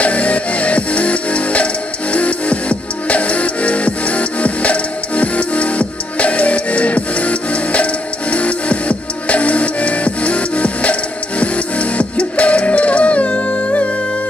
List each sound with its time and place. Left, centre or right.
0.0 s music: left